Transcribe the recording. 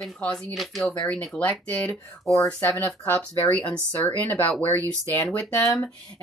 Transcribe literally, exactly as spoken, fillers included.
Been causing you to feel very neglected, or Seven of Cups, very uncertain about where you stand with them.